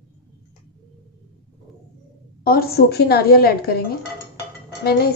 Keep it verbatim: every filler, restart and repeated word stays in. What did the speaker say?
और सूखी नारियल ऐड करेंगे। मैंने।